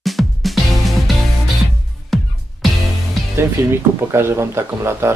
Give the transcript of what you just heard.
W tym filmiku pokażę Wam taką latarkę.